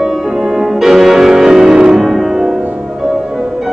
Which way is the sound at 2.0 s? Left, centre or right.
Centre.